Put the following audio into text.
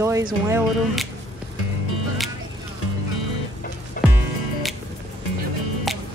2, 1 euro.